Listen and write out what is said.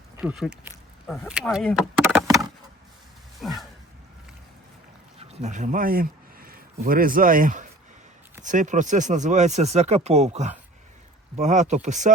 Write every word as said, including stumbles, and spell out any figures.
Чуть-чуть нажимаємо. Чуть нажимаємо, вирізаємо. Цей процес називається закаповка. Багато писав.